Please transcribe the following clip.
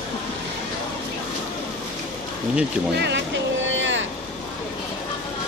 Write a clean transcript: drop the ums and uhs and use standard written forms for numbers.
2匹もいる。น่ารักจังเลยอ่ะ。